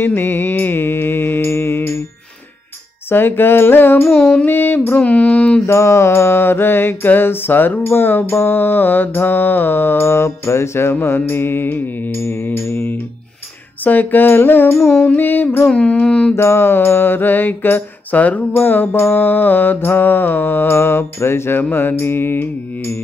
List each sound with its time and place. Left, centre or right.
0.0 s mantra: left
3.1 s mantra: left
5.7 s mantra: left
13.8 s mantra: left
15.0 s mantra: left
15.6 s music: centre
16.3 s mantra: left